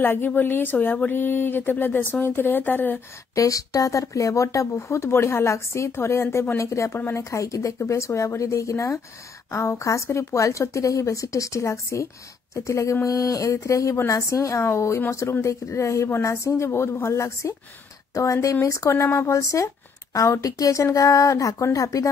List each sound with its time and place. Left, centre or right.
0.0 s speech: left
3.3 s speech: left